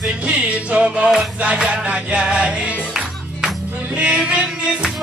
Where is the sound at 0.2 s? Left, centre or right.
Right.